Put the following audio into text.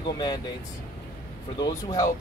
Legal mandates for those who help.